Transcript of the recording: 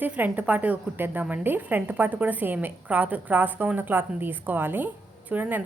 Front part కుట్టేద్దామండి. Front part కూడా సేమే, cloth క్రాస్గా ఉన్న క్లాత్ని తీసుకోవాలి. చూడండి ఎంత.